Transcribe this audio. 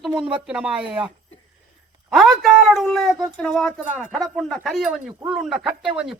ಮುಂದೆ ಬತ್ತಿನ ಮಾಯೆಯ ಆ ಕಾಲಡು ಉಲ್ಲಯ ಕೊತ್ತಿನ ವಾಕದಾನ ಕಡಪುಂಡ ಕರಿಯ ಒಂಜಿ ಕುಳ್ಳುಂಡ ಕಟ್ಟೆ ಒಂಜಿ.